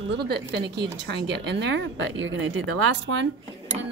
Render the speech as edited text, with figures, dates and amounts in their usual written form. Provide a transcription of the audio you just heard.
A little bit finicky to try and get in there, but you're going to do the last one. And